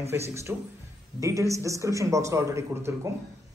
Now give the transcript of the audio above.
9562. Details description பாக்ஸில் already கொடுத்துருக்கோம்.